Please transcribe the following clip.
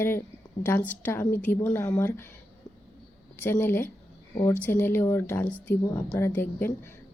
ডান্সটা আমি দিব না আমার চ্যানেলে, ওর চ্যানেলে ওর ডান্স দিব, আপনারা দেখবেন।